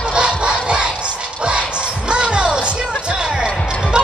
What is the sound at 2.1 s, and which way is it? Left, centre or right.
Music, right.